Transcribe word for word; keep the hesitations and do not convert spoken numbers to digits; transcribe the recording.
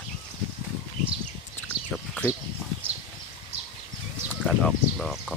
จบคลิป การออกดอกของ